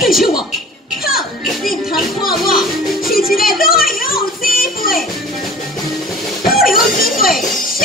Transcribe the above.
对手无？好，你毋通看我是一个女流之辈，女流之辈。